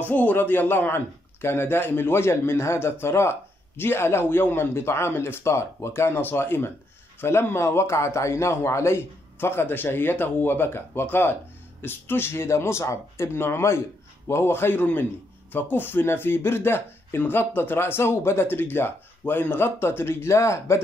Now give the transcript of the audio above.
أخوه رضي الله عنه كان دائم الوجل من هذا الثراء، جيء له يوما بطعام الإفطار وكان صائما، فلما وقعت عيناه عليه فقد شهيته وبكى وقال: استشهد مصعب ابن عمير وهو خير مني، فكفن في بردة، إن غطت رأسه بدت رجلاه، وإن غطت رجلاه بدت.